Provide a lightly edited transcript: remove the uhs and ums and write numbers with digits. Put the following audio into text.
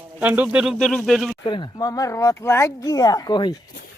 ডুব দে, ডুব দে, ডুব দে, ডুব করে না। মামা রথ লাগ গিয়া। কই?